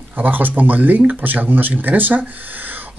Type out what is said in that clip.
Abajo os pongo el link por si a alguno os interesa.